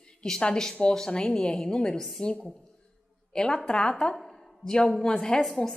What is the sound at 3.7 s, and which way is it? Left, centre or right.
Speech, left.